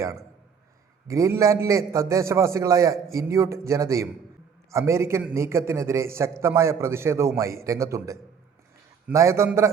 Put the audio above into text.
ഗ്രീൻലാൻഡിലെ തദ്ദേശവാസികളായ Inuit ജനതയും American നീക്കത്തിനെതിരെ ശക്തമായ പ്രതിഷേധവുമായി രംഗത്തുണ്ട്. നയതന്ത്ര